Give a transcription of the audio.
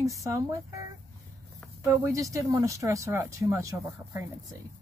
Some with her, but we just didn't want to stress her out too much over her pregnancy.